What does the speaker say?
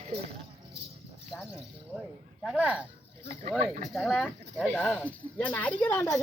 சாமி, ஓய் சகல, ஓய் சகல, ஏண்டா என்ன அடிக்கிறான்டா.